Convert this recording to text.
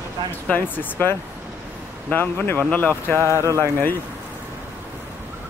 Times square नाम पनि भन्नलाई अप्ठ्यारो लाग्ने है।